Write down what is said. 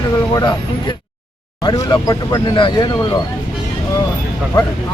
ఏనుగులు కూడా అడవిలో పట్టుబడిన ఏనుగులు.